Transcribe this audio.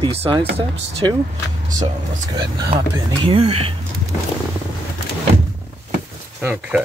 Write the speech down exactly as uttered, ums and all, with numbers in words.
These side steps too. So let's go ahead and hop in here. Okay.